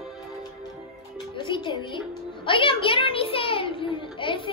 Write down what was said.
Yo sí te vi. Oigan, ¿vieron? Hice ese.